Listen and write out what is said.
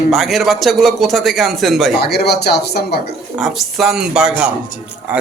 বাঘের বাচ্চাগুলো কোথা থেকে আনছেন ভাই? বাঘের বাচ্চা আফসান বাঘা। আফসান বাঘা।